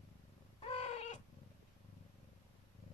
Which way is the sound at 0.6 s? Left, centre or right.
Left.